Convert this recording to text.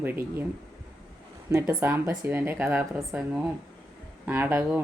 പിടിക്കും. എന്നിട്ട് സാംബശിവന്റെ കഥാപ്രസംഗവും നാടകവും.